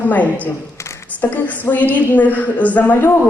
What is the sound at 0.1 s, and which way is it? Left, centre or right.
A woman's voice, left.